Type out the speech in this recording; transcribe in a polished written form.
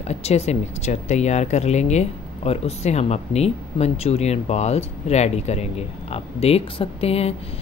अच्छे से मिक्सचर तैयार कर लेंगे और उससे हम अपनी Manchurian balls ready करेंगे। आप देख सकते हैं।